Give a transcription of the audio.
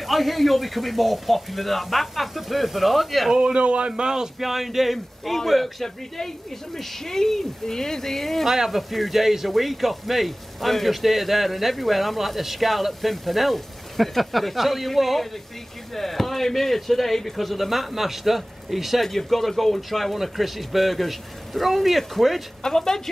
I hear you're becoming more popular than that Map Master person, aren't you? Oh no, I'm miles behind him. He works every day. He's a machine. He is, he is. I have a few days a week off me. I'm just here, there and everywhere. I'm like the Scarlet Pimpernel. But I tell you what, I'm here today because of the Map Master. He said you've got to go and try one of Chris's burgers. They're only a quid. Have I mentioned